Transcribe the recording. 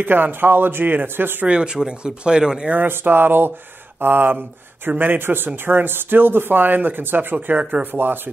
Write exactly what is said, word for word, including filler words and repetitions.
Ontology and its history, which would include Plato and Aristotle, um, through many twists and turns, still define the conceptual character of philosophy.